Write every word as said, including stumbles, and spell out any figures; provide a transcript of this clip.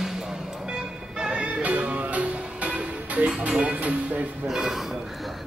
Maar bij ons is het steeds beter.